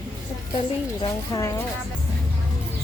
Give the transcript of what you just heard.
ลอตเตอรี่รองเท้า